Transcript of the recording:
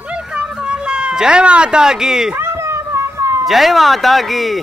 जय माता की, जय माता की।